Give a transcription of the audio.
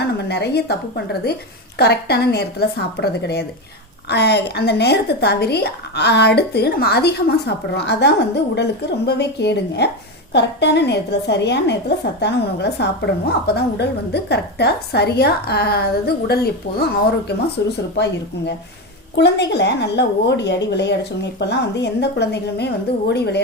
நம்ம நிறைய தப்பு பண்ணுறது கரெக்டான நேரத்தில் சாப்பிட்றது கிடையாது. அந்த நேரத்தை தவிர அடுத்து நம்ம அதிகமாக சாப்பிட்றோம். அதான் வந்து உடலுக்கு ரொம்பவே கேடுங்க. கரெக்டான நேரத்தில், சரியான நேரத்தில் சத்தான உணவுகளை சாப்பிடணும். அப்போ தான் உடல் வந்து கரெக்டாக சரியாக, அதாவது உடல் எப்போதும் ஆரோக்கியமாக சுறுசுறுப்பாக இருக்குங்க. குழந்தைகளை நல்லா ஓடி ஆடி விளையாட சொல்லுங்க. இப்போல்லாம் வந்து எந்த குழந்தைகளுமே வந்து ஓடி விளையாட.